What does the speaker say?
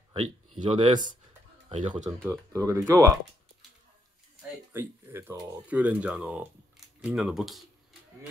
はい、以上です。はい、じゃあこちゃんと、というわけで今日は、はい。はい、キュウレンジャーのみんなの武器。